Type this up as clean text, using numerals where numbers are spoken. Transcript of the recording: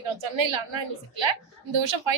சென்னையில் அண்ணா யூனிவர்சிட்டியில் இந்த வருஷம்.